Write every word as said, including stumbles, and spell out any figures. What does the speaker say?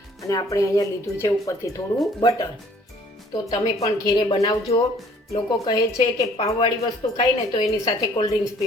અને આપણે અહીંયા લીધું છે ઉપરથી થોડું બટર. તો તમે પણ ઘેરે બનાવજો. લોકો કહે છે કે પાવવાળી વસ્તુ ખાઈને તો એની સાથે કોલ્ડ ડ્રિંક્સ.